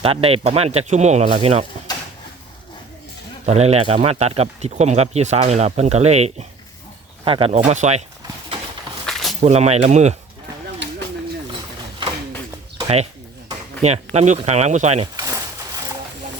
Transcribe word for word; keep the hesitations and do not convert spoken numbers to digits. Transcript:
ตัดได้ประมาณจักชั่วโมงแล้วล่ะพี่น้อง ตอนแรกๆก็มาตัดกับทิดคมกับพี่สาวนี่ล่ะเพิ่นก็เลย พากันออกมาซอย พูดละไม้ละมือ ไผ เนี่ยน้ำอยุกข้างหลังผู้ซอยเนี่ย